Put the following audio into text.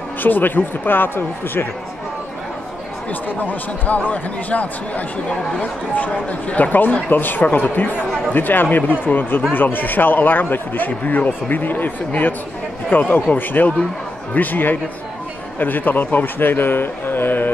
Zonder dat je hoeft te praten, hoeft te zeggen. Is er nog een centrale organisatie als je daarop drukt of zo? Dat kan, dat is facultatief. Dit is eigenlijk meer bedoeld voor een, dat noemen ze dan een sociaal alarm, dat je dus je buren of familie informeert. Je kan het ook professioneel doen, Wizzy heet het. En er zit dan een professionele